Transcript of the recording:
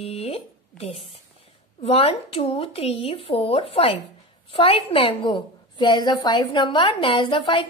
This 1, 2, 3, 4, 5. 5 mango. Where is the 5 number? Match the 5.